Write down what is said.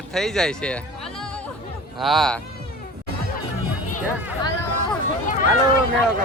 થઈ જાય છે. હા, હાલો મેળો.